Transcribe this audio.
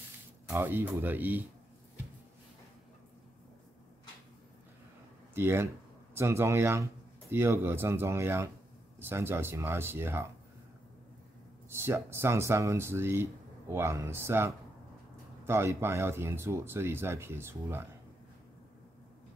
好，衣服的衣，点正中央，第二个正中央，三角形把它写好，下上1/3，往上到一半要停住，这里再撇出来。